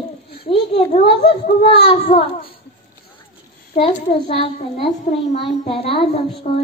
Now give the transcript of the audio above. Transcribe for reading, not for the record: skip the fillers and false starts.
Тільки білобивку вашу. Це все жарти, не сприймайте, рада в школі.